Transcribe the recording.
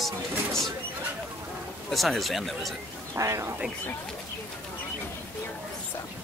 That's not his van though, is it? I don't think so.